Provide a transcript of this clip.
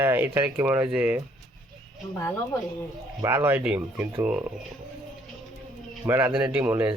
হ্যাঁ, এটারে কি মনে হয় যে ভালো করে। ভালো হয় ডিম, কিন্তু মেলা দিনের ডিম হলে।